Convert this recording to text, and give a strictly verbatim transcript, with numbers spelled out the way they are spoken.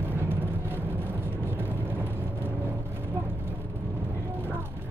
下一站深澳。